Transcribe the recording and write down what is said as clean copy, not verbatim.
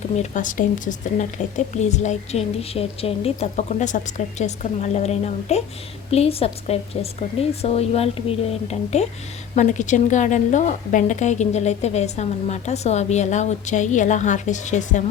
మీరు first time చూస్తున్నట్లయితే please like చేయండి, షేర్ చేయండి. తప్పకుండా సబ్స్క్రైబ్ చేసుకుని వాళ్ళు ఎవరైనా ఉంటే ప్లీజ్ సబ్స్క్రైబ్ చేసుకోండి. సో ఇవాళ వీడియో ఏంటంటే మన కిచెన్ గార్డెన్లో బెండకాయ గింజలు అయితే వేసామన్నమాట. సో అవి ఎలా వచ్చాయి, ఎలా హార్వెస్ట్ చేసాము.